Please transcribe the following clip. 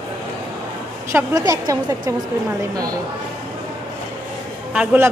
সবগুলোতে এক চামচ এক চামচ করে মালাই মারবে। আর গোলাপ।